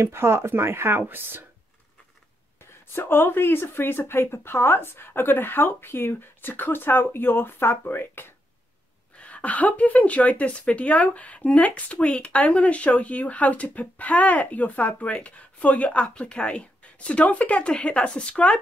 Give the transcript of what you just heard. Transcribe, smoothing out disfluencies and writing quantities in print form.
Part of my house. So all these freezer paper parts are going to help you to cut out your fabric. I hope you've enjoyed this video. Next week I'm going to show you how to prepare your fabric for your applique. So don't forget to hit that subscribe